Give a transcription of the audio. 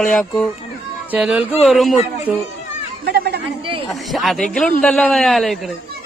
കളിയാക്കൂ, ചിലവർക്ക് വെറും മുത്തു. അതെങ്കിലും ഉണ്ടല്ലോ എന്നാ ഞാൻ ആലോചിക്കണത്.